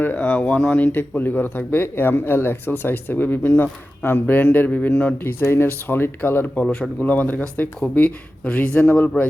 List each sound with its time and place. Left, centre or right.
0.0 s speech: left
5.1 s speech: left